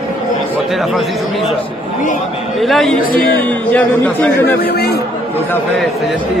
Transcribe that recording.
Votez la France Insoumise. Oui. Et là, il y a le meeting de Oui. Tout à fait, c'est gentil.